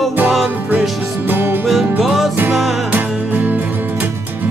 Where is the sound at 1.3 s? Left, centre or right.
Right.